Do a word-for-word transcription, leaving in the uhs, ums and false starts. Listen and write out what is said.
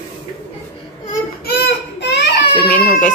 Si Minho guys.